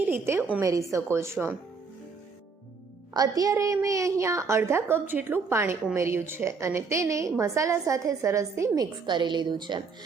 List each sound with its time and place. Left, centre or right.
0.0 s a woman's voice: right
0.6 s a woman's voice: right
3.1 s a woman's voice: right
8.8 s a woman's voice: right